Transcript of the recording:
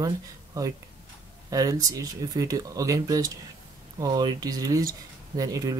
Or else if it again pressed or it is released, then it will